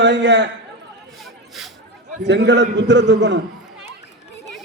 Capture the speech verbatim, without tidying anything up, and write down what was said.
வைங்க. செங்கலை குத்துற தூக்கணும்.